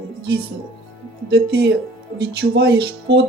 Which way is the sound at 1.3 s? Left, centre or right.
Right.